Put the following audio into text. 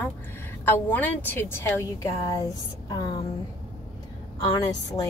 I wanted to tell you guys, honestly,